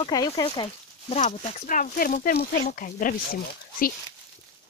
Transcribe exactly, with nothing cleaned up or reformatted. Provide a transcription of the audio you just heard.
Ok, ok, ok. Bravo Tex, bravo, fermo, fermo, fermo, ok, bravissimo. Sì.